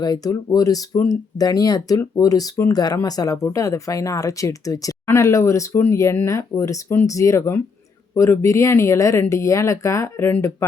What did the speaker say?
தூள், ஒரு ஸ்பூன் தனியாத்தூள், ஒரு ஸ்பூன் கரம் மசாலா போட்டு அதை ஃபைனாக அரைச்சி எடுத்து வச்சு, வாணலில் ஒரு ஸ்பூன் எண்ணெய், ஒரு ஸ்பூன் ஜீரகம், ஒரு பிரியாணி இலை, 2 ஏலக்காய், 2.